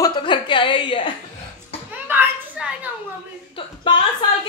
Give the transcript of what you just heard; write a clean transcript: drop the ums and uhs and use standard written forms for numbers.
वो तो करके आया ही है। 5 साल का हूँ अभी। तो 5 साल के।